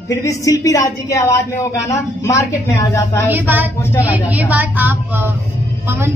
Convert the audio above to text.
फिर भी शिल्पी राज जी के आवाज में वो गाना मार्केट में आ जाता है, ये बात आप पवन।